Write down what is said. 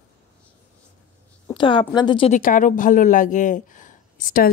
তো আপনাদের যদি কারো ভালো লাগে স্টাইল।